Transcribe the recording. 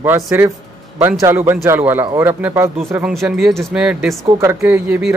बस सिर्फ बंद चालू बंद चालू वाला। और अपने पास दूसरे फंक्शन भी है जिसमें डिस्को करके ये भी।